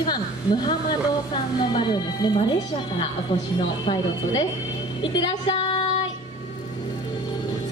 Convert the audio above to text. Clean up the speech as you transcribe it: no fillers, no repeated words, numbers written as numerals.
番ムハマドさんのバルーンですね。マレーシアからお越しのパイロットです。いってらっしゃい。